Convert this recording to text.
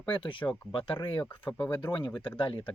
Петочок, батарейок, ФПВ дронів і так далі. І так.